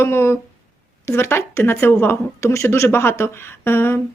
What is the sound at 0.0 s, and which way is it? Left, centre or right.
A woman's voice, left.